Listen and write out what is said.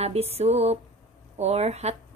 Soup or hot.